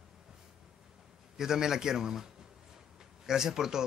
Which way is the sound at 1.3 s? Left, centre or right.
Centre.